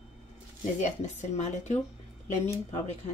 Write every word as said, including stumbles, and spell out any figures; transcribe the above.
ነዚኣ ትመስል ማለት እዩ ለሚን ፓፕሪካ።